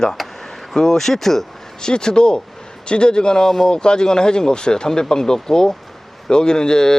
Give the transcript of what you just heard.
그 시트도 찢어지거나 뭐 까지거나 해진 거 없어요. 담배빵도 없고, 여기는 이제